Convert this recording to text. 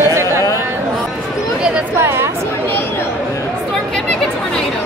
Yeah, that's why I asked. Tornado. Storm can make a tornado.